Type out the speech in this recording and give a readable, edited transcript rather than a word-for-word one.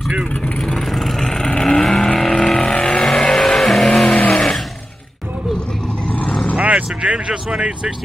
All right, so James just went 860.